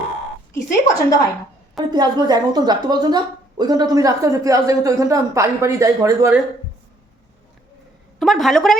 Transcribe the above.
কিছুই পছন্দ হয় না। আরে পেঁয়াজগুলো জায়গা মতন রাখতে পারছো না, ওইখানটা তুমি রাখতে পারছো পেঁয়াজ দেখো তো ওইখানটা পাড়ি পাড়ি দেয় ঘরে দুয়ারে। তোমার ভালো করে আমি।